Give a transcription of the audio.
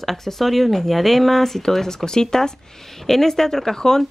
Accesorios, mis diademas y todas esas cositas. En este otro cajón.